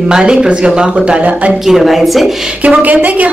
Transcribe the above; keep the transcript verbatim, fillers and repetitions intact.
मालिक रज़ी अल्लाह ताला अन्हु की रवायत से कि वो कहते हैं कि।